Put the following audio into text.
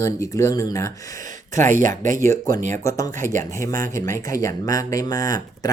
งินอีกเรื่องหนึ่งนะ ใครอยากได้เยอะกว่านี้ก็ต้องขยันให้มากเห็นไหมขยันมากได้มาก